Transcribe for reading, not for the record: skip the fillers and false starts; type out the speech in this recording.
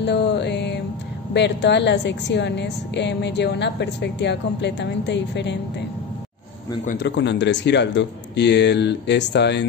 Ver todas las secciones me lleva una perspectiva completamente diferente. Me encuentro con Andrés Giraldo y él está en